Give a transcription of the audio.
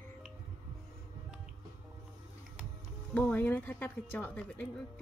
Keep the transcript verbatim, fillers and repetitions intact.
បងឯងថាកាត់កញ្ចក់តែវាដេញ។